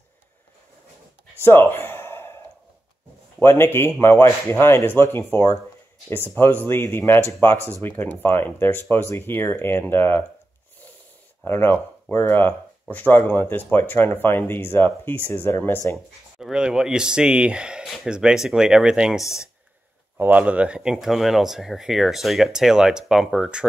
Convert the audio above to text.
So, what Nikki, my wife behind, is looking for is supposedly the magic boxes we couldn't find. They're supposedly here, and I don't know. We're struggling at this point trying to find these pieces that are missing. So really what you see is basically everything's, a lot of the incrementals are here. So you got taillights, bumper,